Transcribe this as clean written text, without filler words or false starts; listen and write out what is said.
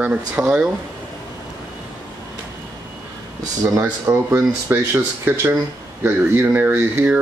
Ceramic tile. This is a nice open, spacious kitchen. You got your eating area here.